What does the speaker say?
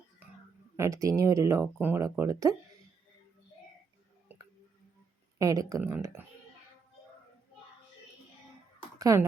അടുത്ത് ഇനി ഒരു ലോക്കും കൂടെ കൊടുത്ത് എടുക്കുന്നുണ്ട്. കണ്ടോ?